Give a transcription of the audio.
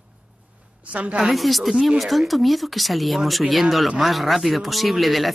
A veces teníamos tanto miedo que salíamos huyendo lo más rápido posible de la